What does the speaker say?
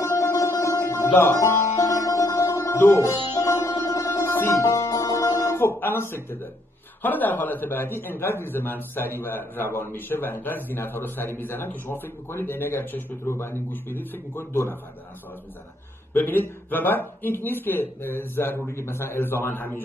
لا، دو، سی. خب الان سکته داریم. حالا در حالت بعدی انقدر ریز من سریع و روان می‌شه و انقدر زینت ها رو سریع می‌زنم که شما فکر می‌کنید، یعنی اگر چشمتون رو ببندید گوش بدید فکر می‌کنید دو نفر دارن ساز می‌زنن. ببینید، و بعد این نیست که ضروری مثلا الزاما همینجا.